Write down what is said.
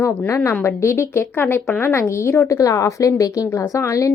அப்படின்னா நம்ம DD cake contact பண்ணலாம். நாங்கள் ஈரோட்டுக்குள்ள ஆஃப்லைன் பேக்கிங் கிளாஸும் ஆன்லைன்.